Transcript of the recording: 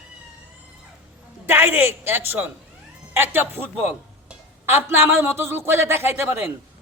Direct action, একটা football আপনি আমার মতো করে দেখাইতে পারেন।